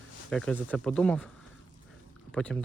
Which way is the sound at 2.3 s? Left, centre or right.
Centre.